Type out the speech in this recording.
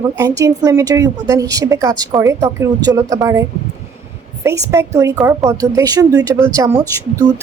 এবং anti inflammatory উপাদান হিসেবে কাজ করে, ত্বকের উজ্জ্বলতা বাড়ায়। ফেস প্যাক তৈরি করার পদ্ধতি: বেসন 2 টেবিল চামচ, দুধ।